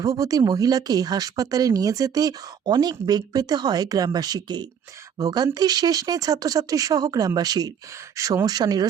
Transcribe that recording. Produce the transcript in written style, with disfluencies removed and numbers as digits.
গর্ভবতী মহিলাকে হাসপাতালে নিয়ে যেতে অনেক বেগ পেতে হয় গ্রামবাসীকে। ভোগান্তির শেষ নেই ছাত্রছাত্রী সহ গ্রামবাসীর। সমস্যা।